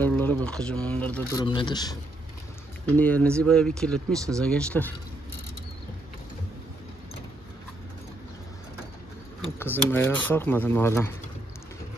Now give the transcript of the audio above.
Yavrulara bakacağım. Onlarda durum nedir? Yine yerinizi bayağı bir kirletmişsiniz ha gençler. Kızım ayağa kalkmadı mı hala?